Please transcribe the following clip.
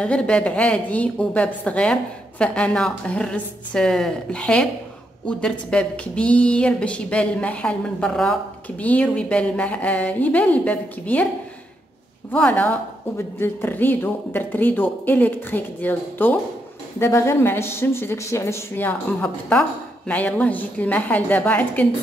غير باب عادي وباب صغير، فأنا هرست الحيط ودرت باب كبير باش يبان المحل من برا كبير ويبان يبان الباب كبير. Voilà، وبدلت ال rideau، درت rideau électrique ديال الضو. دابا غير مع الشمس داكشي على شوية مهبطه مع يلاه جيت المحل دابا عاد كنت.